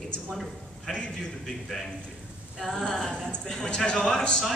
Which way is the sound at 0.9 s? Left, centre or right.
Centre.